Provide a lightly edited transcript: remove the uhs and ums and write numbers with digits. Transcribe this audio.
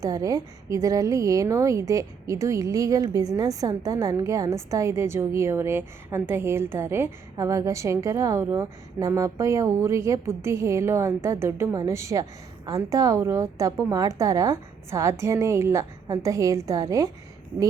ಇದರಲ್ಲಿ ಏನೋ ಇದೆ, ಇದು ಇಲ್ಲೀಗಲ್ ಬಿಸ್ನೆಸ್ ಅಂತ ನನಗೆ ಅನ್ನಿಸ್ತಾ ಇದೆ ಜೋಗಿಯವರೇ ಅಂತ ಹೇಳ್ತಾರೆ. ಆವಾಗ ಶಂಕರ ಅವರು, ನಮ್ಮ ಅಪ್ಪಯ್ಯ ಊರಿಗೆ ಬುದ್ಧಿ ಹೇಳೋ ಅಂತ ದೊಡ್ಡ ಮನುಷ್ಯ ಅಂತ ಅವರು ತಪ್ಪು ಮಾಡ್ತಾರಾ? ಸಾಧ್ಯನೇ ಇಲ್ಲ ಅಂತ ಹೇಳ್ತಾರೆ.